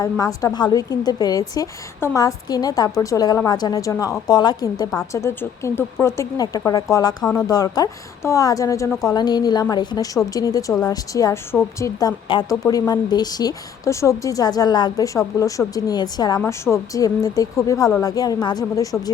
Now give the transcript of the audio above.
মাছটা ভালোই কিনতে পেরেছি। তো মাছ কিনে তারপর চলে গেলাম আজানের জন্য কলা কিনতে। বাচ্চাদের কিন্তু প্রত্যেকদিন একটা করে কলা খাওয়ানো দরকার। তো আজানের জন্য কলা নিয়ে নিলাম। আর এখানে সবজি নিতে চলে আসছি। আর সবজির দাম এত পরিমাণ বেশি, তো সবজি যা যা লাগবে সবগুলো সবজি নিয়েছি। আর আমার সবজি এমনিতেই খুবই ভালো লাগে, আমি মাঝে মধ্যে সবজি।